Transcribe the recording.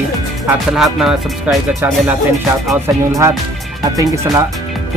At sa lahat na subscribe sa channel natin, shout out sa inyong lahat. At thank you.